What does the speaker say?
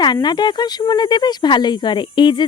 রান্নাটা এখন সুমনাদি বেশ ভালোই করে। এই যে।